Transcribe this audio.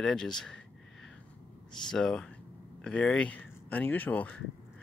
Edges. So, very unusual.